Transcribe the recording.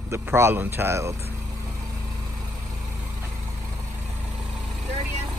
The problem child. Dirty ass.